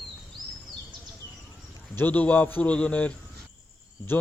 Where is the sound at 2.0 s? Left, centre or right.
Left.